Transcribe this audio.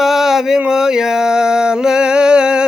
Abin oyalı.